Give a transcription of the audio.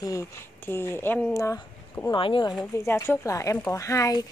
Thì em cũng nói như ở những video trước là em có hai.